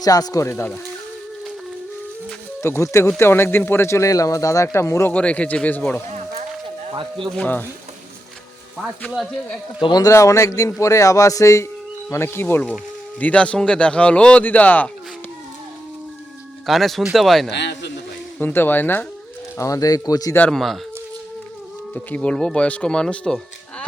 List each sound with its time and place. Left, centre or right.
0.0 s speech: left
0.4 s speech: left
2.6 s speech: left
5.1 s speech: centre
10.0 s speech: left
13.1 s speech: centre
16.6 s speech: centre
18.3 s speech: left
19.5 s speech: left
20.5 s speech: centre
21.9 s speech: centre